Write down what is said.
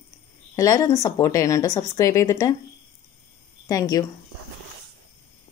എല്ലാവരും ഒന്ന് സപ്പോർട്ട് ചെയ്യണം കേട്ടോ, സബ്സ്ക്രൈബ് ചെയ്തിട്ട്. Thank you.